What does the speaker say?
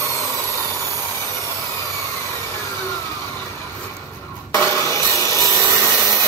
(no speech)